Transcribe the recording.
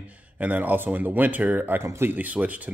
And then also in the winter, I completely switched to